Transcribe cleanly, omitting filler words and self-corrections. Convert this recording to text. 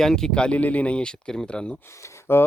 आणखी कालिलेली नाही आहे शेतकरी मित्रांनो.